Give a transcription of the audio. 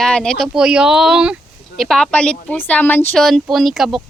Yan, ito po yung ipapalit po sa mansyon po ni Kabuk.